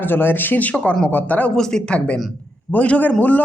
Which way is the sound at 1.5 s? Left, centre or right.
Centre.